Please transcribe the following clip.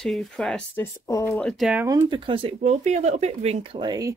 To press this all down because it will be a little bit wrinkly.